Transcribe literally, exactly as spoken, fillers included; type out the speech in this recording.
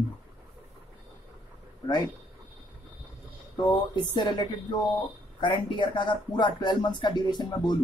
Right. तो इससे related जो करंट ईयर का अगर पूरा ट्वेल्व मंथ्स का ड्यूरेशन में बोलूं।